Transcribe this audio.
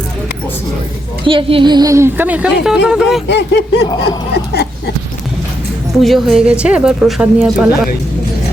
Here, here, here, here, come here, come here, come here, come here. পুজো হয়ে গেছে, এবার প্রসাদ নেওয়ার পালা।